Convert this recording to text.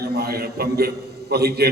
പങ്ക് വഹിക്കേണ്ട.